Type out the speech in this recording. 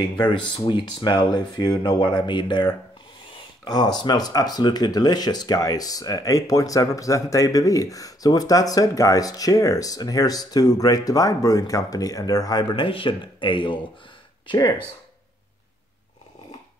Very sweet smell, if you know what I mean there. Oh, smells absolutely delicious, guys. 8.7% ABV. So with that said, guys, cheers. And here's to Great Divide Brewing Company and their Hibernation Ale. Cheers.